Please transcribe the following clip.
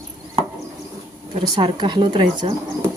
तर सारखं हलवत राहायचं.